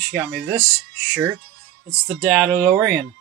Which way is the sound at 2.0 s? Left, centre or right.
Centre.